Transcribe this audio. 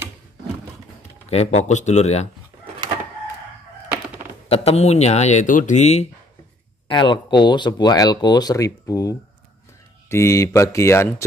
Oke, fokus dulur ya. Ketemunya yaitu di elko, sebuah elko 1000 di bagian